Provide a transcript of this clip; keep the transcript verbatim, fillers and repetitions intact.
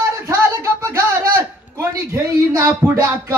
झालं गपगार, कोणी घेईना पुढाकार.